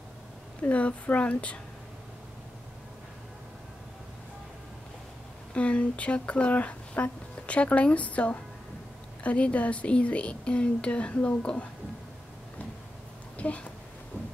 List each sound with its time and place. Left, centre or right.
0.6 s speech: left
5.5 s speech: centre
13.4 s speech: left